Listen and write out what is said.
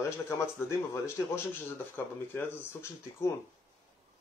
יש לה כמה צדדים, אבל יש לי רושם שזה דווקא במקרה הזה זה סוג של תיקון.